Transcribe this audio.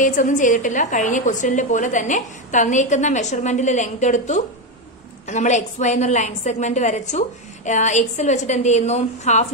ഒന്നും ചെയ്തിട്ടില്ല. കഴിഞ്ഞ ക്വസ്റ്റ്യനിലെ പോലെ തന്നെ തന്നേക്കുന്ന മെഷർമെന്റിൽ ലെങ്ത് എടുത്തു. നമ്മൾ XY എന്നൊരു ലൈൻ സെഗ്മെന്റ് വരച്ചു. എക്സിൽ വെച്ചിട്ട് എന്ത് ചെയ്യുന്നു? ഹാഫ്.